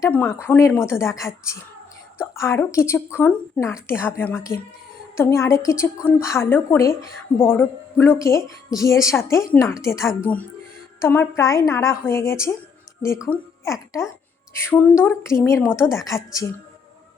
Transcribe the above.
একটা মাখনের মতো দেখাচ্ছে। তো আরও কিছুক্ষণ নাড়তে হবে আমাকে। তো আমি আরও কিছুক্ষণ ভালো করে বরফগুলোকে ঘিয়ের সাথে নাড়তে থাকবো। তো আমার প্রায় নাড়া হয়ে গেছে। দেখুন, একটা সুন্দর ক্রিমের মতো দেখাচ্ছে।